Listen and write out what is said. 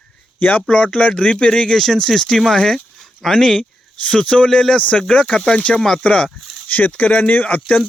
या प्लॉटला drip irrigation system आहे आणि सुचवलेल्या सगळ्या खतांच्या मात्रा शेतकऱ्यांनी अत्यंत.